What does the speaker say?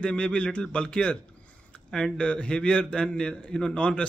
They may be little bulkier and heavier than non.